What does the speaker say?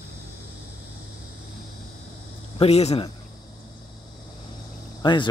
Pretty, isn't it? I think it's